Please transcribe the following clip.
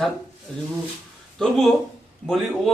Review, তবুও বলি ও।